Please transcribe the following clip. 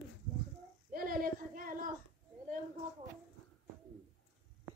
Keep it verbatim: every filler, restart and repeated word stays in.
Lele khakelo lele mkoko.